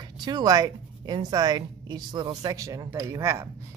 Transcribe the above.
Too light inside each little section that you have.